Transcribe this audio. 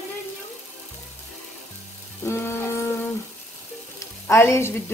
Allez, je vais te